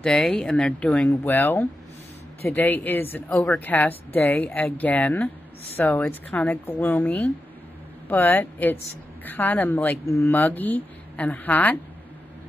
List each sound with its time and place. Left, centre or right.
0.0 s a woman's voice: centre